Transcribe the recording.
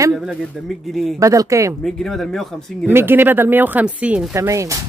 جميلة جدا، 100 جنيه. بدل كام؟ 100 جنيه بدل 150 جنيه. 100 جنيه بدل 150. تمام.